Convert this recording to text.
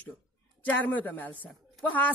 Cərimə ödəməlisən. Bu hansı?